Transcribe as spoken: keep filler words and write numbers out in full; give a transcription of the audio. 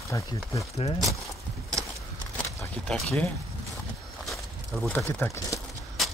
Takie te, te. Takie, takie. Albo takie, takie.